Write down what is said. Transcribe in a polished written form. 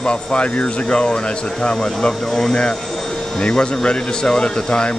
About 5 years ago, and I said, Tom, I'd love to own that. And he wasn't ready to sell it at the time.